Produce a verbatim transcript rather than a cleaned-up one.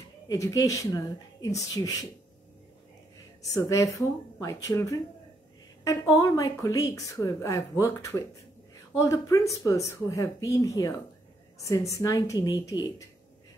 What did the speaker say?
Educational institution. So therefore, my children and all my colleagues who have, I have worked with, all the principals who have been here since nineteen eighty-eight,